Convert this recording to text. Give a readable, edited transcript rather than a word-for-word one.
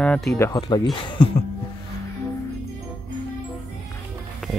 Tidak hot lagi. Oke.